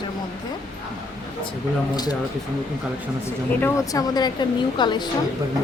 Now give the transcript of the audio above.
মধ্যে। এগুলোর মধ্যে আরো কিছু নতুন কালেকশন আছে, যেমন এটা হচ্ছে আমাদের একটা নিউ কালেকশন। একবার।